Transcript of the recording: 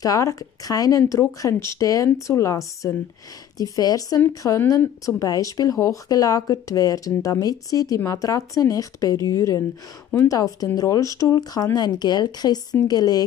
Gar keinen Druck entstehen zu lassen. Die Fersen können zum Beispiel hochgelagert werden, damit sie die Matratze nicht berühren, und auf den Rollstuhl kann ein Gelkissen gelegt.